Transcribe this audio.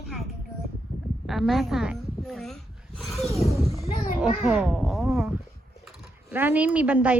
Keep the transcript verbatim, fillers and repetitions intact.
ถ่ายตรงนู้น อ่ะแม่ถ่าย ดูนะ โอ้โห แล้วอันนี้มีบันได